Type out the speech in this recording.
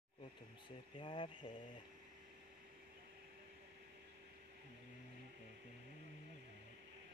को तुमसे प्यार है।